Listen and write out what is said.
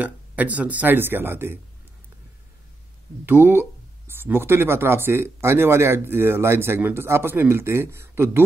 Adjacent sides कहलाते हैं। दो मुख्तलिफ अतराफ से आने वाले लाइन सेगमेंट्स आपस में मिलते हैं तो दो।